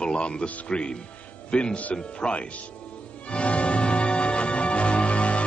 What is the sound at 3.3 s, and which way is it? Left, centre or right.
Music, left.